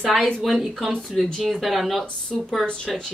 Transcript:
Size when it comes to the jeans that are not super stretchy.